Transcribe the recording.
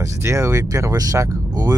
Сделай первый шаг.